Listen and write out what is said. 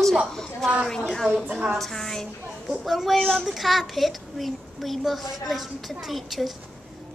During our own time. But when we're on the carpet, we must listen to teachers.